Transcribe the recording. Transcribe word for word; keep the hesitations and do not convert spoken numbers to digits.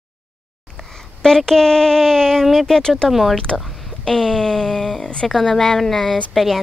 Perché mi è piaciuto molto e secondo me è un'esperienza.